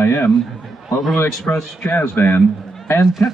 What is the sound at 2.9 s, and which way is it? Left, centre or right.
Speech, left.